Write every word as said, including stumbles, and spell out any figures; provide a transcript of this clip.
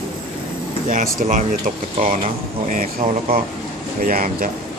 ยาสเตียรอยด์มันจะตกตะกอนเนาะเอาแอร์เข้าแล้วก็พยายามจะ